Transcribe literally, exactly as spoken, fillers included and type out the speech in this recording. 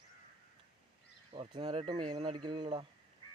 കുറച്ച് നേരമായിട്ട് മീനൊന്നും അടിക്കില്ലല്ലോടാ.